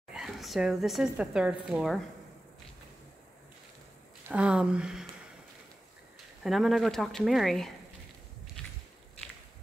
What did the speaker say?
So this is the third floor. And I'm gonna go talk to Mary.